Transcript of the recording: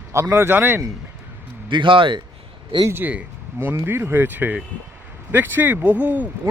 আপনারা জানেন দীঘায় এই যে মন্দির হয়েছে, দেখছি বহু।